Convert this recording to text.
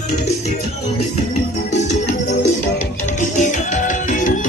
(no speech)